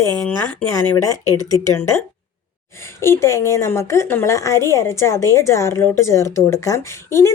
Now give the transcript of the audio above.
തേങ്ങ ഞാനിവിടെ എടുത്തിട്ടുണ്ട്. ഈ തേങ്ങയെ നമ്മൾ അരി അരച്ച അതേ ജാറിലോട്ട് ചേർത്ത് കൊടുക്കാം. ഇനി